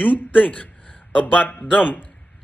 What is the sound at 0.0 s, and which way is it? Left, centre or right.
Speech, left.